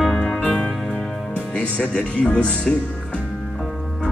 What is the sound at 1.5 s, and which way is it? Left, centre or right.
Speech, centre.